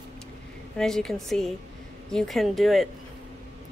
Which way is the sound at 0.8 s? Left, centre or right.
Centre.